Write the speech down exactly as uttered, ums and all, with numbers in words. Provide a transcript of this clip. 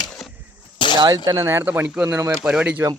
രാവിലെ തന്നെ നേരത്തെ പണിക്ക് വന്നിട്ട് പരിപാടി ചെയ്യാൻ.